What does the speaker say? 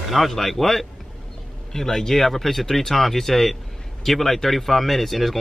And I was like, what? He like, yeah, I replaced it 3 times. He said, give it like 35 minutes and it's going